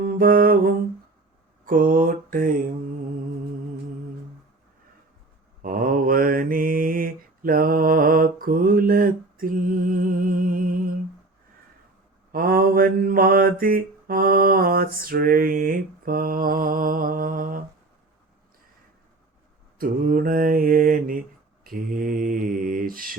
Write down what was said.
ആലംബവും കോട്ടയും അവനീലാകുലത്തിൽ അവൻ മതി ആശ്രയിപ്പാ തുണയെനിക്കേശു.